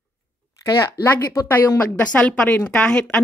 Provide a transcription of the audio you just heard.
Kaya lagi po tayong magdasal pa rin kahit ano.